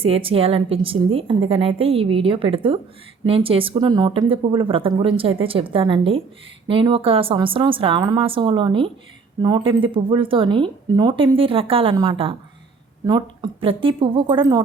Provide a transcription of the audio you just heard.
Share చేయాలనిపించింది. అందుకనైతే ఈ video పెడుతూ నేను చేసుకున్న 108 పువ్వుల వ్రతం గురించి అయితే చెప్తానండి. నేను ఒక సంవత్సరం శ్రావణ మాసంలోని 108 పువ్వులతోని 108 రకాలన్నమాట. ప్రతి పువ్వు కూడా.